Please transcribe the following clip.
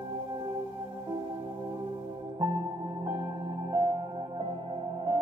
(no speech)